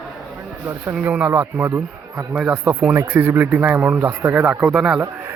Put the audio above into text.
दर्शन घेऊन आलो आतमधून. आतमध्ये जास्त फोन ॲक्सेसिबिलिटी नाही म्हणून जास्त काही दाखवता नाही आलं.